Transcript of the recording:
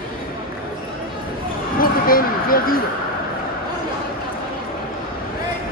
Puta, Denis, e a vida?